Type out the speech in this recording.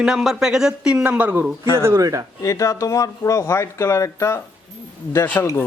Number প্যাকেজের 3 number গরু, কি জাতের গরু এটা? এটা তোমার পুরো হোয়াইট কালার একটা দেশাল গরু।